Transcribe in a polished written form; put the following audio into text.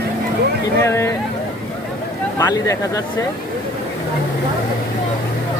কিনারে বালি দেখা যাচ্ছে।